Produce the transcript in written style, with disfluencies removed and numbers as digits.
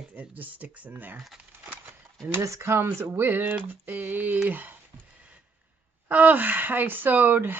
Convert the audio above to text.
It just sticks in there. And this comes with a, oh, I sewed.